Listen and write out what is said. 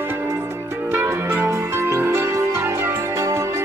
(no speech)